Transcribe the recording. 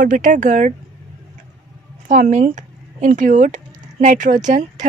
Bitter gourd farming include nitrogen.